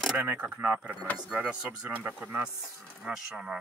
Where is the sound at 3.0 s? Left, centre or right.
Centre.